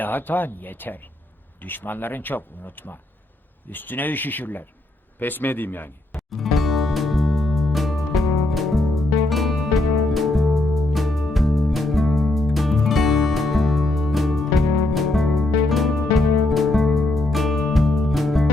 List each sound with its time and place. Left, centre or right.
0.0 s speech: left
6.3 s music: centre